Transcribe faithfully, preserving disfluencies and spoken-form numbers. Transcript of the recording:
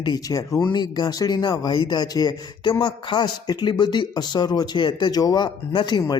છે, રૂની ગાંસડીના વાયદા છે, તેમાં ખાસ એટલી બધી અસરો છે તે જોવા નથી મળી.